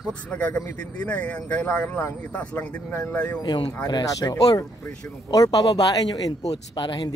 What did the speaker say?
Inputs na gagamitin din eh. Ang kailangan lang, itaas lang din nila yung ani presyo. Natin, yung presyo ng Or pababain yung inputs para hindi.